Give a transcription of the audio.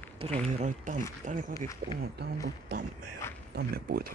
Todella hienoja tää on niinku oikein kunnon, tää on niinku tammeja, tammenpuita.